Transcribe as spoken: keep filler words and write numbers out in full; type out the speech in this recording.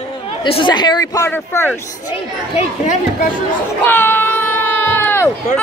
This is a Harry Potter first. Hey, hey, can I have your gushers? Whoa!